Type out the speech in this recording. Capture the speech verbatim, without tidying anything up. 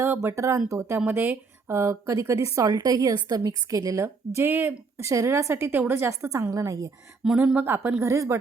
Butter आणतो त्यामध्ये कधी कधी सॉल्टही असतं मिक्स केलेलं, जे शरीरासाठी तेवढं जास्त चांगलं नाही आहे. म्हणून मग आपण घरीच बटर.